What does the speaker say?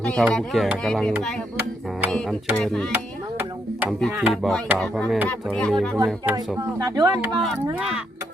ผู้เฒ่าผู้แก่กำลัง อัญเชิญ ทำพิธีบอกกล่าวพระแม่ธรณีพระแม่โพสพ ตาด้วนปองนะ